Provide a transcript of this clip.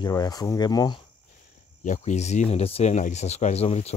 Bayafungemo ya cuisine ndetse na accessoires zo muri.